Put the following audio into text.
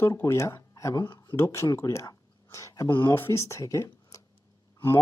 Korea এবং দক্ষিণ Korea. এবং মফিজ থেকে।